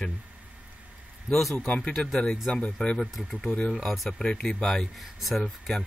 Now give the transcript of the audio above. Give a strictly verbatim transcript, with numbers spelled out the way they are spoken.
Those who completed their exam by private through tutorial or separately by self can.